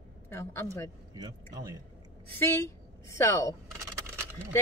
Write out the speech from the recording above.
No, I'm good. You go? I'll eat it. See? So.